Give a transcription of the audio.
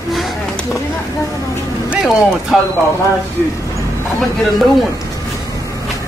They don't want to talk about my shit. I'm gonna get a new one.